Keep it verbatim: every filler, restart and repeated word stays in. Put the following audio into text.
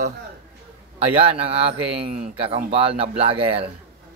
Ayan ang aking kakambal na vlogger.